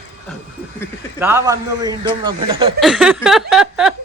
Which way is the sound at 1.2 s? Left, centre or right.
Centre.